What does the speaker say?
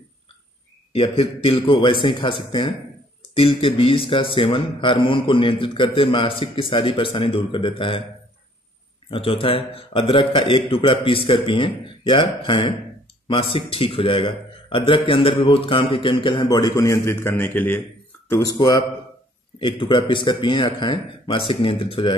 या फिर तिल को वैसे ही खा सकते हैं। तिल के बीज का सेवन हार्मोन को नियंत्रित करते मासिक की सारी परेशानी दूर कर देता है। और चौथा है, अदरक का एक टुकड़ा पीस कर पिएं या खाएं, मासिक ठीक हो जाएगा। अदरक के अंदर भी बहुत काम के केमिकल हैं बॉडी को नियंत्रित करने के लिए, तो उसको आप एक टुकड़ा पीस कर पिएं या खाएं, मासिक नियंत्रित हो जाएगा।